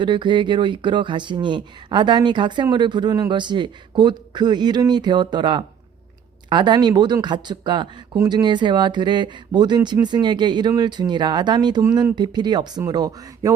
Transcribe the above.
그에게로 이끌어 가시니 아담이 각 생물을 부르는 것이 곧 그 이름이 되었더라. 아담이 모든 가축과 공중의 새와 들의 모든 짐승에게 이름을 주니라. 아담이 돕는 배필이 없으므로.